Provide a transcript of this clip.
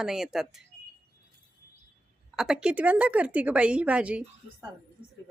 येतात. आता कितव्यांदा करते ग बाई ही भाजी? दुसरी.